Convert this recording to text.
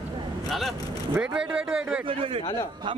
झालं. Wait, wait, wait, wait, wait. झालं.